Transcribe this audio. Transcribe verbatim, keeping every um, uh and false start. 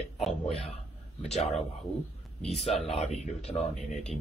အောင်ပွဲဟာမကြာတော့ပါဘူး။နီးစပ်လာပြီလို့ကျွန်တော်အနေနဲ့ဒီ